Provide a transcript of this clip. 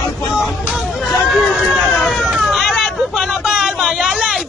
Alright, Pupa, no ball, man. You're alive.